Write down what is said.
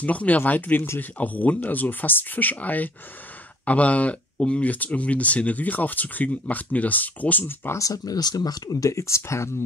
Noch mehr weitwinklig, auch rund, also fast Fisheye. Aber um jetzt irgendwie eine Szenerie raufzukriegen, macht mir das großen Spaß, hat mir das gemacht. Und der X-Pan